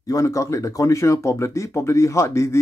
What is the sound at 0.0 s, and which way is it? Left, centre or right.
Speech, left.